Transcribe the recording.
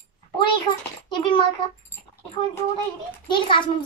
Oraya bir makas. İlk önce oraya bir delik açmamız.